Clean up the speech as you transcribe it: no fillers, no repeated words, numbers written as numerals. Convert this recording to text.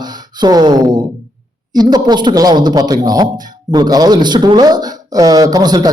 So இந்த போஸ்ட்டுக்கெல்லாம் வந்து பார்த்தீங்கன்னா உங்களுக்கு, அதாவது லிஸ்ட் 2ல கமர்ஷியல்.